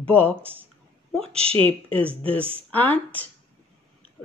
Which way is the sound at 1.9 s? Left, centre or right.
Right.